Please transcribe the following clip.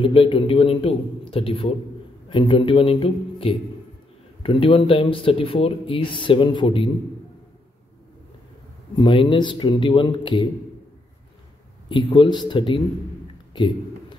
Multiply 21 into 34 and 21 into k. 21 times 34 is 714 minus 21k equals 13k.